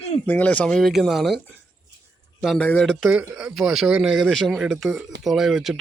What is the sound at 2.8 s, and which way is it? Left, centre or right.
Speech, centre.